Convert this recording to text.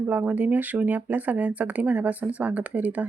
ब्लॉगमध्ये मी अश्विनी आपल्या सगळ्यांचं अगदी मनापासून स्वागत करीत आहे.